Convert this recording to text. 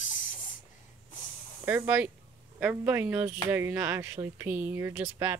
Everybody knows that you're not actually peeing, you're just bad.